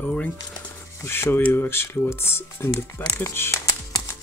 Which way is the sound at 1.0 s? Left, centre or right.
Left.